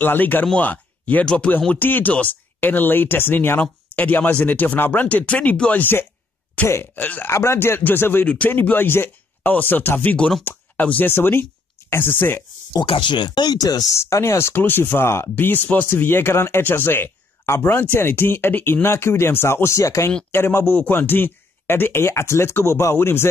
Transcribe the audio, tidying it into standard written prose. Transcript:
La Liga no mu a yɛdrop ɛho details ɛne latest ne nua no ɛde ama Zenitef. Na aberante training bi ɔyɛ twɛ, aberante Joseph Edu training bi ɔyɛ ɛwɔ Celta Vigo no, abusua, sɛ wani ɛnsɛ sɛ woka kyerɛ. Latest ɛne exclusive a B Sports TV yɛkara no ɛkyɛ sɛ aberanteɛ ne din ɛde Inaki Williams a ɔsi akan ɛde ma bɔ kwantin ɛde ɛyɛ Atletico Bilbao, wonim sɛ.